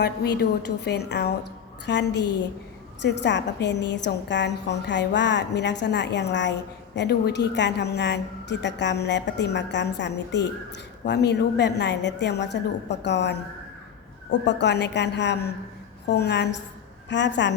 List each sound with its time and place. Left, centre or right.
0.0 s a woman's voice: left